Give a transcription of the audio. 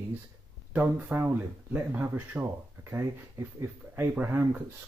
Don't foul him. Let him have a shot, okay? If Abraham